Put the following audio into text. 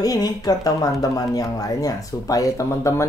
Ini ke teman-teman yang lainnya supaya teman-teman.